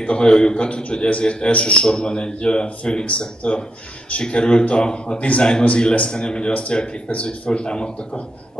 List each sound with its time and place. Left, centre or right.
0.0 s a man's voice: left
6.5 s a man's voice: left